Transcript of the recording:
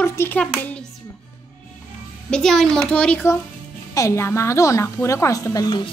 Portica bellissima. Vediamo il motorico. E la Madonna, pure questo è bellissimo.